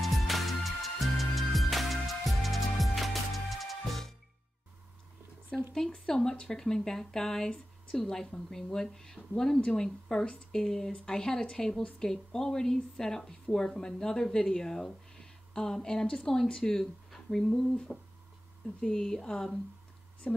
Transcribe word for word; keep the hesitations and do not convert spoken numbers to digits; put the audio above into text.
So thanks so much for coming back, guys, to Life on Greenwood. What I'm doing first is I had a tablescape already set up before from another video, um, and I'm just going to remove the um, some